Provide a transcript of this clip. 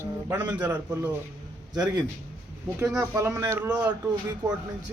బండమంజలారిపల్లిలో జరిగింది. ముఖ్యంగా పలమనేరులో అటు వీకోట నుంచి